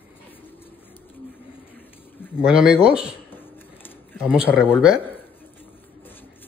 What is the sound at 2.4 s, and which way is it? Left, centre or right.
Speech, centre.